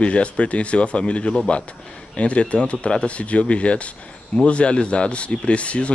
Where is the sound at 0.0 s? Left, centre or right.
Left.